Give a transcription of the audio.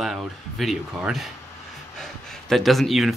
Loud video card that doesn't even